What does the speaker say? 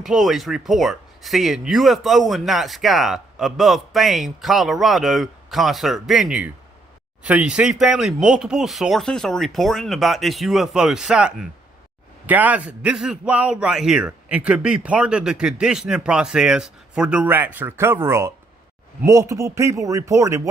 Employees report seeing UFO in night sky above famed Colorado concert venue. So you see, family, multiple sources are reporting about this UFO sighting. Guys, this is wild right here and could be part of the conditioning process for the rapture cover-up. Multiple people reported.